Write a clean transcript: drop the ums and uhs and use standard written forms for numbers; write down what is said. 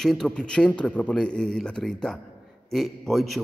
Centro più centro è proprio la Trinità, e poi c'è